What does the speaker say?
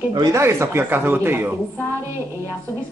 La verità è che sto qui a casa con te io. Pensare e a soddisfare.